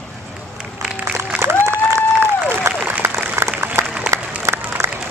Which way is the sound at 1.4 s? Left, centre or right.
Right.